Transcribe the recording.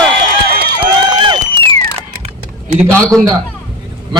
ఇది కాకుండా.